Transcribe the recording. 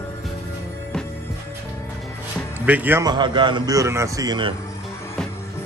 Big Yamaha guy in the building I see in there.